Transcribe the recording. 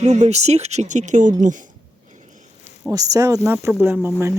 Любить всіх чи тільки одну? Ось це одна проблема в мене.